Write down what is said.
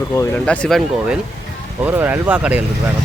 கோவில்ண்டா சிவன் கோவில். ஒவ்வொரு ஒரு அல்வா கடைகள் இருக்கு.